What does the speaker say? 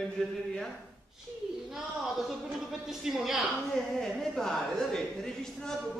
Cancelleria? Sì, no, sono venuto per testimoniare. Mi pare di avere registrato.